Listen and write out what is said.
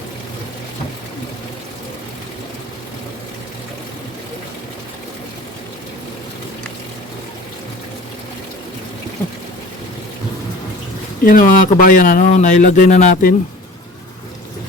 Yan ang mga kabayan, ano, nailagay na natin.